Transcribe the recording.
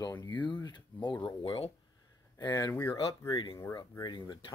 On used motor oil, and we are upgrading. We're upgrading the